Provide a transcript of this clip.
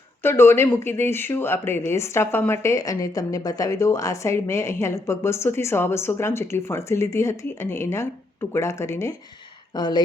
તો ડોને મૂકી દઈશું આપણે રેસ્ટ આપવા માટે. અને તમને બતાવી દઉં, આ સાઈડ મેં અહીંયા લગભગ 200થી 225 ગ્રામ જેટલી ફણસી લીધી હતી અને એના ટુકડા કરીને લઈ.